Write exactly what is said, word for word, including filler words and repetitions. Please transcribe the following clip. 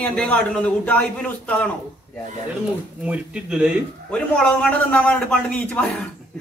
എന്തേലും കാട്ടുണ്ടോ? ഉഡായിപ്പിന് ഉസ്താദാണോ? മുരുട്ടിട്ടില്ലേ? ഒരു മുളകും കണ്ട് തിന്നാൻ പറഞ്ഞിട്ട് പണ്ട് നീച്ച് പറയാ.